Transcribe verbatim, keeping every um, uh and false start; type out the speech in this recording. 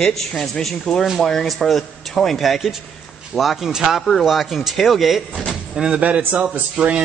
Hitch, transmission cooler, and wiring as part of the towing package. Locking topper, locking tailgate, and then the bed itself is spray.